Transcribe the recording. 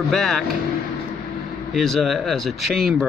Back is a chamber.